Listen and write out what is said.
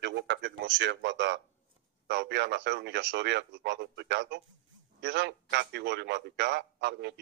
Εγώ κάποια δημοσιεύματα τα οποία αναφέρουν για σωρία κρουσμάτων στο Κιάτο και ήσαν κατηγορηματικά αρνητικοί.